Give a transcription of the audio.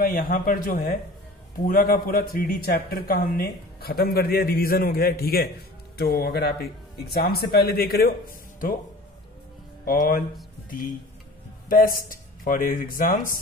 यहाँ पर जो है पूरा का पूरा 3D chapter का हमने खत्म कर दिया, रिवीजन हो गया है, ठीक है। तो अगर आप एग्जाम से पहले देख रहे हो तो all the best for your exams.